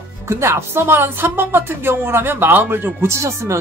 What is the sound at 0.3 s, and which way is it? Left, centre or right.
Speech, right.